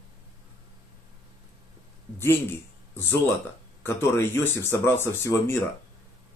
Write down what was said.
Деньги, золото, которые Иосиф собрал со всего мира,